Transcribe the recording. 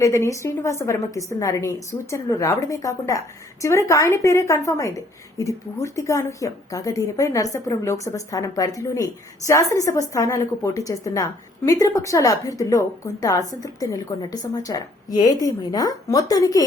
లేదని శ్రీనివాస వర్మకిస్తున్నారని సూచనలు రావడమే కాకుండా చివరకు ఆయన పేరే కన్ఫర్మ్ అయింది. ఇది పూర్తిగా అనూహ్యం. కాగా దీనిపై నరసాపురం లోక్సభ స్థానం పరిధిలోని శాసనసభ స్థానాలకు పోటీ చేస్తున్న మిత్రపక్షాల అభ్యర్థుల్లో కొంత అసంతృప్తి నెలకొన్నట్టు సమాచారం. ఏదేమైనా మొత్తానికి